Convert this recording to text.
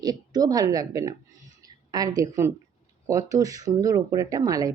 একটুও ভালো লাগবে না। আর দেখুন কত সুন্দর ওপরে একটা মালাই।